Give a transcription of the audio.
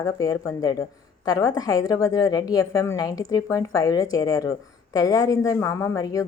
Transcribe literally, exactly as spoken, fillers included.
పేరు పొందాడు. తర్వాత హైదరాబాద్లో Red F M ninety three point ఫైవ్లో చేరారు. తెల్లారిందోయ్ మామ మరియు.